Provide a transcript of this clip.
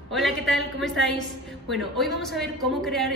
Hola, ¿qué tal? ¿Cómo estáis? Bueno, hoy vamos a ver cómo crear